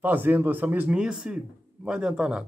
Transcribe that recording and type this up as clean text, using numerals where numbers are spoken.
Fazendo essa mesmice, não vai adiantar nada.